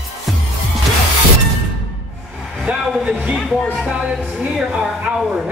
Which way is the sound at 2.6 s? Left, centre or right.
Right.